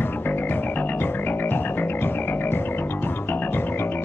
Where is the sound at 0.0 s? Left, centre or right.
Left.